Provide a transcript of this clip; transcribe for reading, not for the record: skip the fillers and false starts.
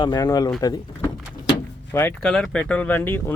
Manual ఉంటుంది. White colour petrol బండి.